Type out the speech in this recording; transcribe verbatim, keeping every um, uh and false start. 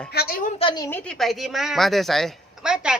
ผักอีหุ่มตอนนี้มีที่ไปที่มา มาแต่ไส มาจาก